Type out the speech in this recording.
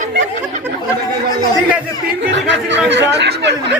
ঠিক আছে, 3 কেজি খাসির মাংস, আর কিছু বলিস না।